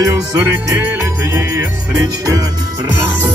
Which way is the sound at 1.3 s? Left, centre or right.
Right.